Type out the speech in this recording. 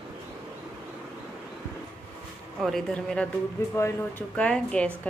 और इधर मेरा दूध भी बॉईल हो चुका है, गैस का।